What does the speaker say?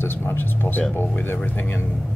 As much as possible with everything and.